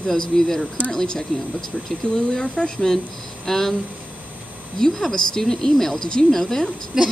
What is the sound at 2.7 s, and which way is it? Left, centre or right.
Speech, centre.